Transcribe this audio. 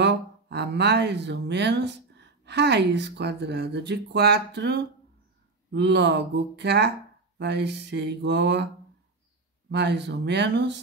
A mais ou menos raiz quadrada de 4, logo K vai ser igual a mais ou menos.